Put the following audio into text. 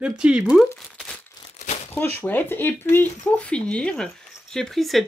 Le petit hibou. Trop chouette. Et puis, pour finir, j'ai pris cette